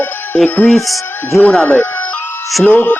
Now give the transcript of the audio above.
21 घेऊन आलोय. श्लोक.